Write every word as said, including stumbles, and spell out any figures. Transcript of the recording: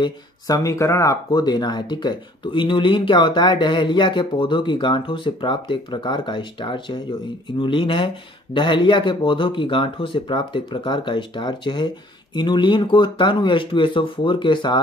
समीकरण आपको देना है, ठीक है। तो इनुलिन क्या होता है? डहेलिया के पौधों की गांठों से प्राप्त एक प्रकार का स्टार्च है। जो इनुलिन है डहेलिया के पौधों की गांठों से प्राप्त एक प्रकार का स्टार्च है। इनुलिन को तनु H two S O four के साथ।